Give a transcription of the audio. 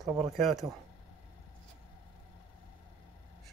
وبركاته.